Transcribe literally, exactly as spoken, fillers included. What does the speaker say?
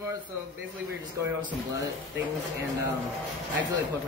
So basically, we were just going over some blood things, and um, I accidentally poked.